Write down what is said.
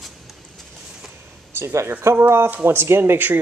So you've got your cover off. Once again, make sure you